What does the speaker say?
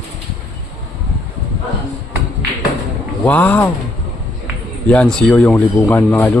Wow! Yan si Yoyong Libungan mga idol.